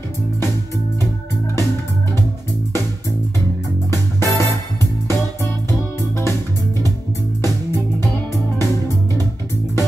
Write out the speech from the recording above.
(no speech)